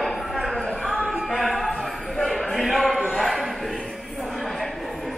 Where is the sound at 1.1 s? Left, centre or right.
Centre.